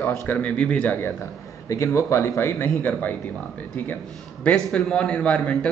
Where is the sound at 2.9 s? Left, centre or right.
Left.